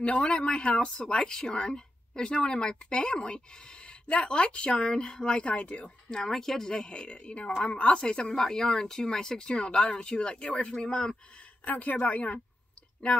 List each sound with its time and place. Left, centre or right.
0.2 s speech: centre
6.0 s speech: centre
8.3 s speech: centre
11.6 s a man's voice: left